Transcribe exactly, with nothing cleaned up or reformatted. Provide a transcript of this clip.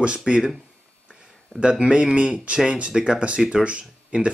Speed that made me change the capacitors in the